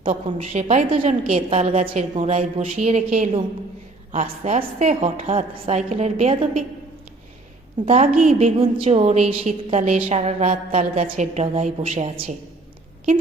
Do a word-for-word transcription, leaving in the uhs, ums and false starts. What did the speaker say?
তখন সেপাই দুজনকে তালগাছের গোড়ায় বসিয়ে রেখে এলুম। আস্তে আস্তে হঠাৎ সাইকেলের বেয়াদবি। দাগি বেগুন চোর এই শীতকালে সারা রাত তালগাছের ডগায় বসে আছে। কিন্তু।